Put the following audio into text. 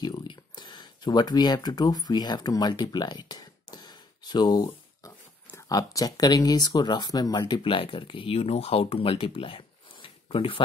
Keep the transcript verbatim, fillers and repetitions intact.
की होगी। So what we have to do, we have to multiply it. So आप check करेंगे इसको रफ में मल्टीप्लाई करके, you know how to multiply. Twenty five.